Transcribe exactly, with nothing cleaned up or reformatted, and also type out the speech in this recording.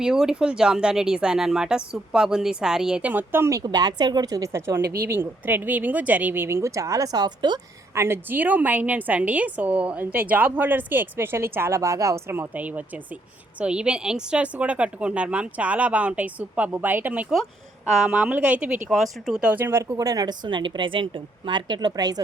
Beautiful Jamdani design అనమాట. Super ఉంది శారీ అయితే. మొత్తం మీకు బ్యాక్ సైడ్ కూడా చూపిస్తా చూడండి. Weaving, thread weaving, zari weaving, చాలా soft and zero maintenance అండి. సో అంటే జాబ్ హోల్డర్స్కి ఎస్పెషల్లీ చాలా బాగా అవసరం అవుతాయి ఇవి వచ్చేసి. So even youngsters కూడా కట్టుకుంటున్నారు మ్యామ్. చాలా బాగుంటాయి, సూపర్. బయట మీకు ఆ, మామూలుగా అయితే వీటి cost two thousand వరకు కూడా నడుస్తుందండి ప్రజెంట్ మార్కెట్లో ప్రైస్.